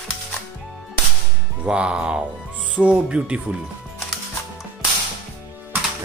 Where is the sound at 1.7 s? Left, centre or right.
Centre.